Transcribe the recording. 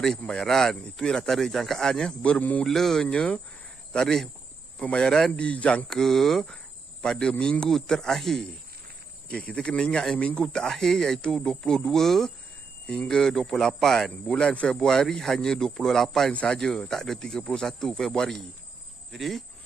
Tarikh pembayaran. Itu ialah tarikh jangkaannya. Bermulanya tarikh pembayaran dijangka pada minggu terakhir. Okey, kita kena ingat yang minggu terakhir iaitu 22 hingga 28. Bulan Februari hanya 28 saja, tak ada 31 Februari. Jadi,